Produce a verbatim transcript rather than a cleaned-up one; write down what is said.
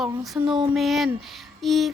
อง Snowman อีก